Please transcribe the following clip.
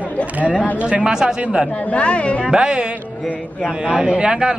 Sing masak sinten? Baik. Baik. Nggih, tiyang kalih. Tiyang kalih.